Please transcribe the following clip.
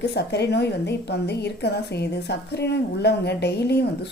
சர்க்கரை நோய் வந்து இப்போ வந்து இருக்க தான் செய்யுது. சர்க்கரை நோய் உள்ளவங்க டெய்லியும் வந்து